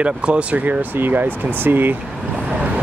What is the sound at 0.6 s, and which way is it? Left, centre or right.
Speech, right.